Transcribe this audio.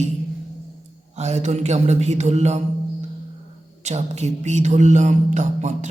আয়তনকে আমরা ভি ধরলাম, চাপকে পি ধরলাম, তাপমাত্রা।